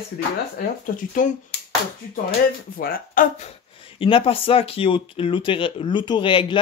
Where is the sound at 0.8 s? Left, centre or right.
Left.